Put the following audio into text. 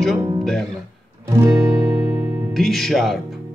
Then D sharp.